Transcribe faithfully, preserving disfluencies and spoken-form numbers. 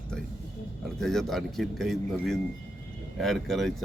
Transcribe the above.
येईल आणि त्याच्यात आणखीन काही नवीन ॲड करायचं.